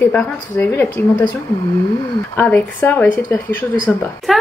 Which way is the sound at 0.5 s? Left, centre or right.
Left.